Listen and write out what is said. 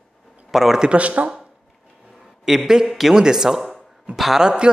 ପରବର୍ତ୍ତୀ ପ୍ରଶ୍ନ, ଏବେ କେଉଁ ଦେଶ ଭାରତୀୟ